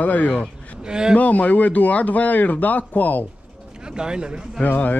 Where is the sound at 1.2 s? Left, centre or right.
Left.